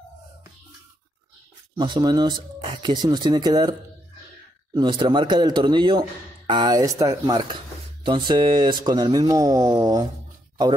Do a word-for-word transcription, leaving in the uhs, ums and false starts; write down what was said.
Más o menos aquí así nos tiene que dar nuestra marca del tornillo a esta marca. Entonces con el mismo